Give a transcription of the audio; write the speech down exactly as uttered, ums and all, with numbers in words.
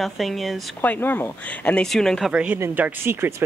Nothing is quite normal, and they soon uncover hidden dark secrets.